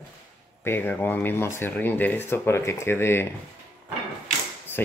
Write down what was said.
Pega con el mismo serrín de esto para que quede.